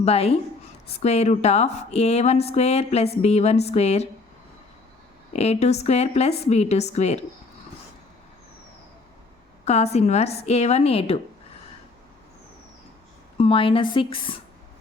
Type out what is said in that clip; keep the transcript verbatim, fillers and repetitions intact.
By square root of a one square plus b one square a two square plus b two square cos inverse a one a two minus six.